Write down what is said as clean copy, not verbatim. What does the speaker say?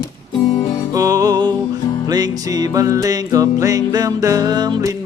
โอ้เพลงที่บรรเลงก็เพลงเดิมๆลิ้น